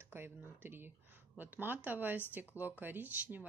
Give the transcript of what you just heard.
Внутри. Вот матовое стекло, коричневое.